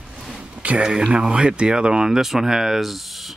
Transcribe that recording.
Okay, now we'll hit the other one. This one has